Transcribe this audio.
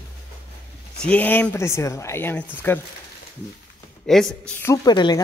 Siempre se rayan estos carros. Es súper elegante.